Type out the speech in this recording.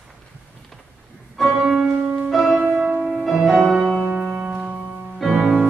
(no speech)